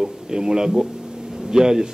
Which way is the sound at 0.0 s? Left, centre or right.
Right.